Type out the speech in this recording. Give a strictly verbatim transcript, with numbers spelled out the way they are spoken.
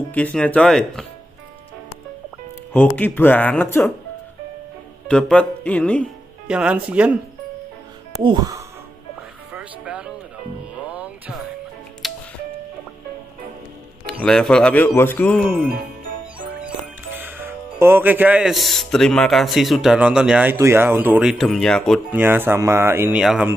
Cookiesnya coy. Hoki banget coy. Dapat ini yang ancient. Uh. Level up yuk bosku. Oke guys, terima kasih sudah nonton ya. Itu ya untuk redeemnya, code-nya sama ini alhamdulillah.